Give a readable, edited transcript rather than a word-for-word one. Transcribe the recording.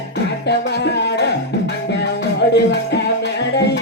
ஆட்டமாட அங்க ஓடி வந்த மேடை.